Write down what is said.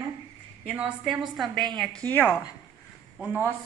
E nós temos também aqui, ó, o nosso